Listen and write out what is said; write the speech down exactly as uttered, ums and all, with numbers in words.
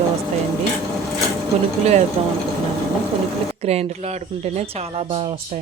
వస్తాయండి. పునుకులు వేద్దాం అనుకుంటున్నాను నేను. పునుకులకి గ్రైండర్లో ఆడుకుంటేనే చాలా బాగా వస్తాయి.